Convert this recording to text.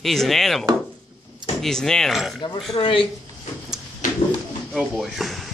He's an animal. He's an animal. Number 3. Oh boy.